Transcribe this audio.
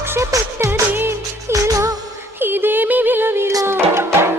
పెట్టదే ఎలా, ఇదేమి విలవిలా.